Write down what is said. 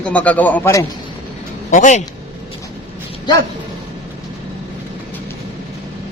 Kung magagawa mo pa rin. Okay. Jab!